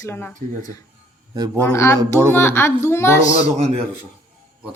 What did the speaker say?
না। ঠিক আছে, এই বড়গুলো আর 2 মাস। বড়গুলো দোকান দিয়ে আসো।